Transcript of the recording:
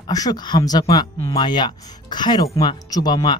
Aswk hamjakma, maya, khairokma, chubama.